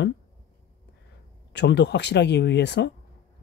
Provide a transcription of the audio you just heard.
좀 더 확실하기 위해서.